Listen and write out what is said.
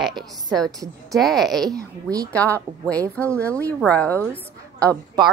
So today we got Wavalily Rose a